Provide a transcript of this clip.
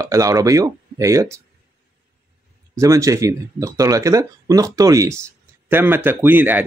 العربية اهيت زي ما أنتم شايفين، نختارها كده ونختار yes. تم تكوين الاعداد.